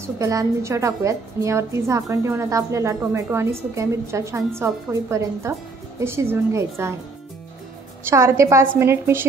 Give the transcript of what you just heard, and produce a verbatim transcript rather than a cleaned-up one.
सुक्या लाल मिरच्या टाकूयात आणि यावरती झाकण ठेवून आता आपल्याला टोमॅटो आणि सुक्या मिरच्या छान सॉफ्ट होईपर्यंत हे शिजवून घ्यायचं आहे. चार ते पाच मिनिट मी.